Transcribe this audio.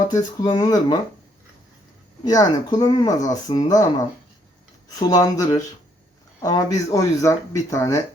Domates kullanılır mı? Yani kullanılmaz aslında ama sulandırır. Ama biz o yüzden bir tane.